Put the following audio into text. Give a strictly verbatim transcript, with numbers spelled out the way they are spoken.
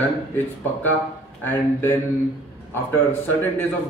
It's pakka. And then after certain days of